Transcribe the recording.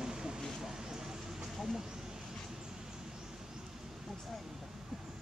ពួកវាធំមកពួកស្អែក។